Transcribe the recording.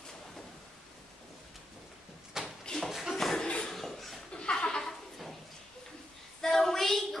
The weak.